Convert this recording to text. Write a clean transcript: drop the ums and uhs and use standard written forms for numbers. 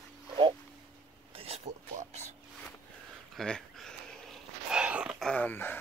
Oh, these flip-flops. Okay.